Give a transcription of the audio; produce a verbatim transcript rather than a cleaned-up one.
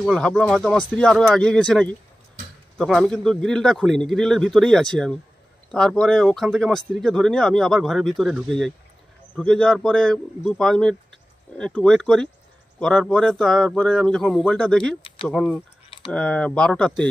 ভাবলাম হয়তো আমার স্ত্রী আরও এগিয়ে গেছে নাকি। তখন আমি কিন্তু গ্রিলটা খুলিনি, গ্রিলের ভিতরেই আছি আমি। তারপরে ওখান থেকে আমার স্ত্রীকে ধরে নিয়ে আমি আবার ঘরের ভিতরে ঢুকে যাই। ঢুকে যাওয়ার পরে দু পাঁচ মিনিট একটু ওয়েট করি, করার পরে তারপরে আমি যখন মোবাইলটা দেখি তখন বারোটা তেইশ।